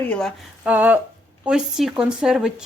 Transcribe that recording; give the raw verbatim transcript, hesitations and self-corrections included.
Ось ці консерви.